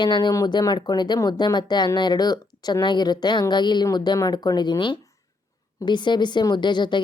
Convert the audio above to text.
ನಾನು ಮುದ್ದೆ ಮಾಡ್ಕೊಂಡಿದ್ದೆ. ಮುದ್ದೆ ಮತ್ತು ಅನ್ನ ಎರಡು ಚೆನ್ನಾಗಿರುತ್ತೆ, ಹಂಗಾಗಿ ಇಲ್ಲಿ ಮುದ್ದೆ ಮಾಡ್ಕೊಂಡಿದ್ದೀನಿ. ಬಿಸಿ ಬಿಸಿ ಮುದ್ದೆ ಜೊತೆಗೆ.